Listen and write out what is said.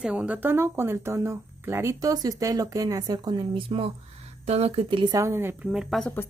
Segundo tono con el tono clarito. Si ustedes lo quieren hacer con el mismo tono que utilizaron en el primer paso, pues.